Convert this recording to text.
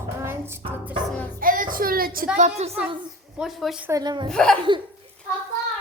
Hemen çıtlatırsınız. Evet, şöyle çıtlatırsınız. Boş boş söyleme.